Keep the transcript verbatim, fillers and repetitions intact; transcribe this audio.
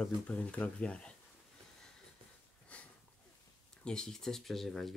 Zrobił pewien krok wiary. Jeśli chcesz przeżywać